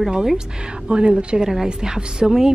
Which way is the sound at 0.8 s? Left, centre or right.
Right.